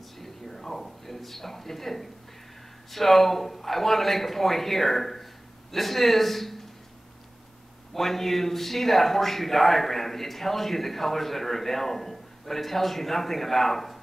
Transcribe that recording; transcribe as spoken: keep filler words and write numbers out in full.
See it here. Oh, did it stop? It did. So I want to make a point here. This is, when you see that horseshoe diagram, it tells you the colors that are available, but it tells you nothing about